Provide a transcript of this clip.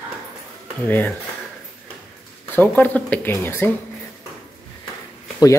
Muy bien. Son cuartos pequeños, ¿eh? Pues ya.